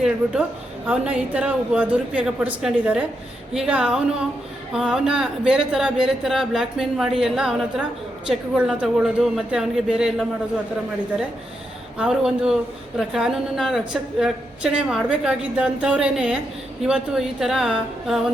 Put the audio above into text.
ಹೇಳ್ಬಿಟ್ಟು ಅವನ್ನ ಈ ಥರ ದುರುಪಯೋಗ ಪಡಿಸ್ಕೊಂಡಿದ್ದಾರೆ. ಈಗ ಅವನ ಬೇರೆ ಥರ ಬೇರೆ ಥರ ಬ್ಲ್ಯಾಕ್ಮೇಲ್ ಮಾಡಿ ಎಲ್ಲ ಅವನ ಹತ್ರ ಚೆಕ್ಗಳನ್ನ ತಗೊಳ್ಳೋದು ಮತ್ತು ಅವನಿಗೆ ಬೇರೆ ಎಲ್ಲ ಮಾಡೋದು, ಆ ಥರ ಮಾಡಿದ್ದಾರೆ. ಅವರು ಒಂದು ಕಾನೂನನ್ನು ರಕ್ಷಣೆ ಮಾಡಬೇಕಾಗಿದ್ದಂಥವರೇ ಇವತ್ತು ಈ ಥರ. ಒಂದು.